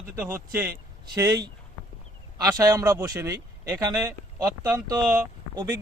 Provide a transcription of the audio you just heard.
হচ্ছে সেই আশায় আমরা বসে নেই। এখানে অত্যন্ত অভিজ্ঞ।